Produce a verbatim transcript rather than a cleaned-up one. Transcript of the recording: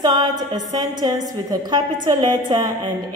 Start a sentence with a capital letter and